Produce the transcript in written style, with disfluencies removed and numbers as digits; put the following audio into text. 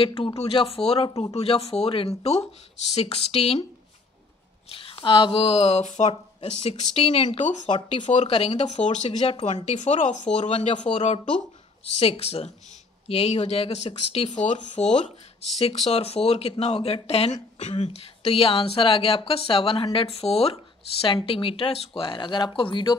ये 2 2 जा 4 और 2 2 जा 4 इंटू 16। अब 16 इंटू 44 करेंगे तो 4 6 जा 24 और 4 1 जा 4 और 2 6, यही हो जाएगा 64। 4 6 और 4 कितना हो गया 10। तो ये आंसर आ गया आपका 704 सेंटीमीटर स्क्वायर। अगर आपको वीडियो।